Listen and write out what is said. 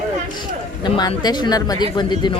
ನಮ್ಮ ಅಂತೇಶಣ್ಣರ ಮದಿಗೆ ಬಂದಿದ್ವಿ.